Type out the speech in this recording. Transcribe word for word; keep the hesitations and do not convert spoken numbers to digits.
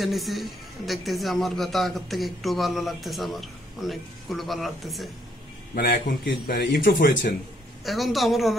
নিছি, দেখতেছি আমার ব্যথা আগের থেকে একটু ভালো লাগতেছে, আমার অনেকগুলো ভালো লাগতেছে। মানে এখন কি মানে ইমপ্রুভ হয়েছেন? এখন তো আমার।